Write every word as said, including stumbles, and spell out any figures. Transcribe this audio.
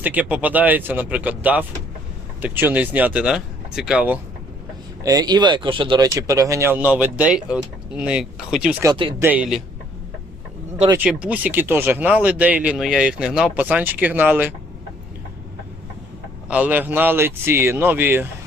Таке попадається, наприклад, D A F. Так що не зняти, да? Цікаво. Е, Івеко ще, до речі, переганяв новий дей. Не хотів сказати Дейлі. До речі, бусики теж гнали Дейлі, але я їх не гнав, пацанчики гнали. Але гнали ці нові.